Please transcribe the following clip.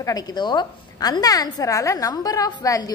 கிடைக்குதோ அந்த ஆன்சரால number of value.